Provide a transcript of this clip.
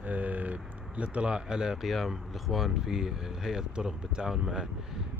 الاطلاع على قيام الإخوان في هيئة الطرق بالتعاون مع.